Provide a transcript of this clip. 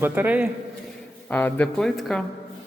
Батареї, а де плитка.